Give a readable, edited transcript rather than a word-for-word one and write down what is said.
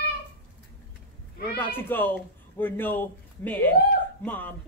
We're about to go where no man, mom.